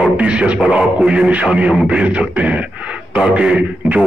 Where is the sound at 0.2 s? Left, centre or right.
Centre.